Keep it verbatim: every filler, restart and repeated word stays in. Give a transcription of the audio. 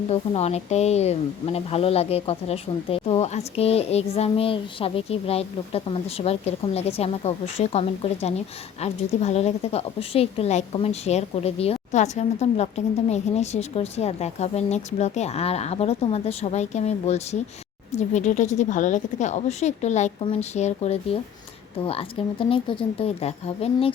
কিন্তু ওখানে অনেকটাই মানে ভালো লাগে কথাটা শুনতে। তো আজকে এক্সামের সাবেকি ব্রাইড লুকটা তোমাদের সবার কীরকম লেগেছে আমাকে অবশ্যই কমেন্ট করে জানিও। আর যদি ভালো লেগে থাকে অবশ্যই একটু like comment share করে দিও। তো আজকের মতন ব্লগটা কিন্তু আমি এখানেই শেষ করছি, আর দেখা হবে নেক্সট ব্লগে। আর আবারও তোমাদের সবাইকে আমি বলছি যে ভিডিওটা যদি ভালো লেগে থাকে অবশ্যই একটু like comment share করে দিও। তো আজকের মতন এই পর্যন্তই, দেখা হবে নেক্সট।